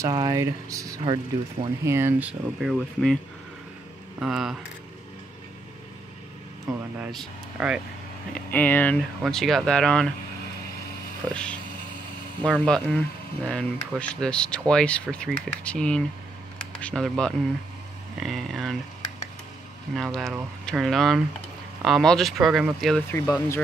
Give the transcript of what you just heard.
Side. This is hard to do with one hand, so bear with me. Hold on, guys. Alright, and once you got that on, push alarm button, then push this twice for 315, push another button, and now that'll turn it on. I'll just program up the other three buttons.